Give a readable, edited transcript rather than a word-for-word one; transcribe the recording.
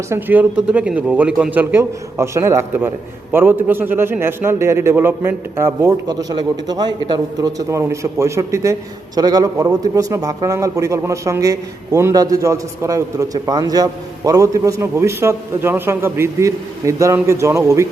Sure উত্তর দেবে, কিন্তু ভৌগোলিক অঞ্চলকেও অপশানে রাখতে পারে। পরবর্তী প্রশ্ন চলে আসি, national dairy development board কত সালে গঠিত হয়? এটার উত্তর হচ্ছে তোমার 1965-তে চলে গেল। পরবর্তী প্রশ্ন, ভাকরানাঙ্গাল পরিকল্পনার সঙ্গে কোন রাজ্যে জলসেচ করা হয়? উত্তর হচ্ছে পাঞ্জাব। পরবর্তী প্রশ্ন, ভবিষ্যৎ জনসংখ্যা বৃদ্ধির নির্ধারণকে জন